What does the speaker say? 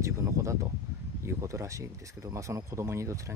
自分の子だということらしいんですけど、まあ、その子供にどちら